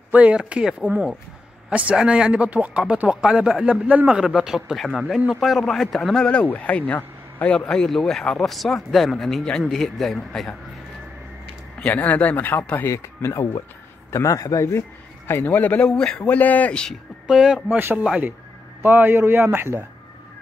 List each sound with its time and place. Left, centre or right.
0.1 s speech: centre
3.8 s speech: right
4.2 s a man's voice: centre
11.8 s speech: left
12.9 s a man's voice: left
15.9 s speech: centre
17.3 s speech: centre
17.7 s a man's voice: right